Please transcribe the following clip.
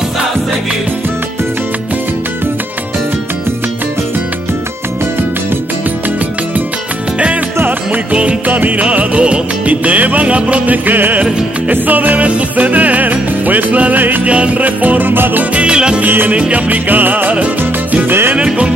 A seguir. Estás muy contaminado y te van a proteger. Eso debe suceder, pues la ley ya han reformado y la tienen que aplicar. Sin tener.